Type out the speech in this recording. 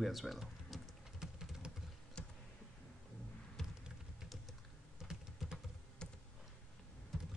As well.